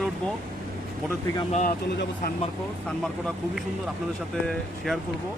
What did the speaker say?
উঠবো, বোটের থেকে আমরা চলে যাবো সান মার্কো। সান মার্কোটা খুবই সুন্দর, আপনাদের সাথে শেয়ার করব।